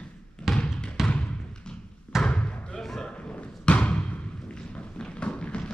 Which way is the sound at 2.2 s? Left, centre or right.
Left.